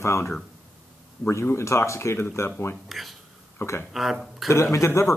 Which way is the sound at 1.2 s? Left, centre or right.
Left.